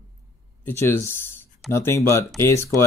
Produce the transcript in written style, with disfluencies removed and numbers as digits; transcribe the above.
which is nothing but a square.